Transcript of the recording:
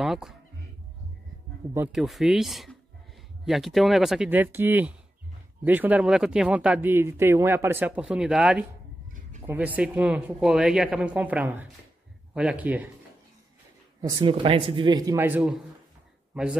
O banco que eu fiz. E aqui tem um negócio aqui dentro que desde quando era moleque eu tinha vontade de ter um e apareceu a oportunidade. Conversei com o colega e acabei comprando. Olha aqui. Uma sinuca pra gente se divertir mais os.